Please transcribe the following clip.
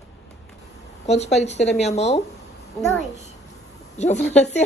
Quantos palitos tem na minha mão? Dois. Giovana acertou.